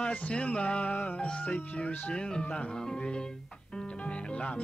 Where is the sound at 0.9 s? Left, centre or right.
Left.